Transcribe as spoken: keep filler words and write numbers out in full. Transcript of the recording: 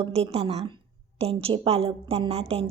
देताना त्यांचे पालक त्यांना.